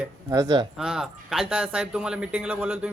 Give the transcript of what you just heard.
अच्छा. हा, काल तर साहेब तुम्हाला मिटिंगला बोलवलं तुम्ही.